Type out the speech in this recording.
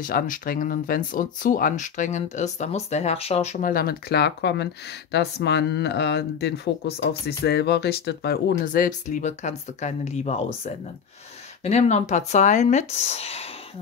Anstrengend. Und wenn es zu anstrengend ist, dann muss der Herrscher auch schon mal damit klarkommen, dass man den Fokus auf sich selber richtet, weil ohne Selbstliebe kannst du keine Liebe aussenden. Wir nehmen noch ein paar Zahlen mit.